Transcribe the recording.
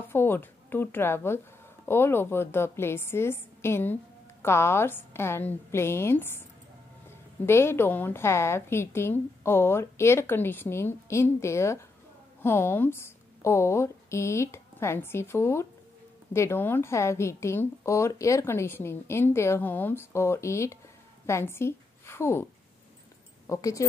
Afford to travel all over the places in cars and planes. They don't have heating or air conditioning in their homes or eat fancy food. They don't have heating or air conditioning in their homes or eat fancy food. Okay, children.